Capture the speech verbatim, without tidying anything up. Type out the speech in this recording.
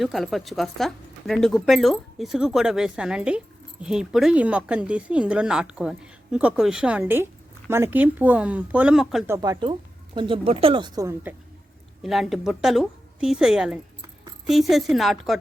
కలపచ్చు కాస్త. రెండు గుప్పెళ్ళు ఇసుక కూడా వేసానండి. ఇప్పుడు ఈ మొక్కను తీసి ఇందులో నాటుకోవాలి. ఇంకొక విషయం అండి, మనకి పూ పూల మొక్కలతో పాటు కొంచెం బుట్టలు వస్తూ ఉంటాయి. ఇలాంటి బుట్టలు తీసేయాలండి. తీసేసి నాటుకో.